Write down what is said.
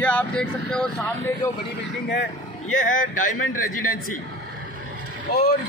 ये आप देख सकते हो सामने जो बड़ी बिल्डिंग है ये है डायमंड रेजिडेंसी। और।